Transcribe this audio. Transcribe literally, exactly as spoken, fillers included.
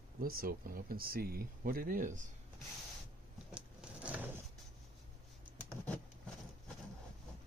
Let's open up and see what it is.